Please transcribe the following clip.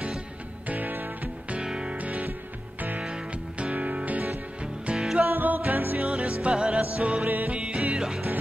Yo hago canciones para sobrevivir.